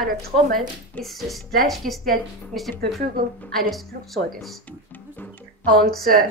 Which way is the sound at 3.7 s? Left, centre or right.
Centre.